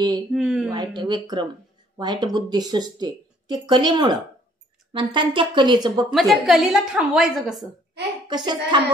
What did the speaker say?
वाईट विक्रम, वाईट बुद्धी सुचते, ते कलेमुळं म्हणताना त्या कलेचं बघ. मग त्या कलीला थांबवायचं कसं? कशात थांबव?